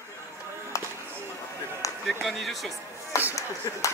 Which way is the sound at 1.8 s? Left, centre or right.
Left.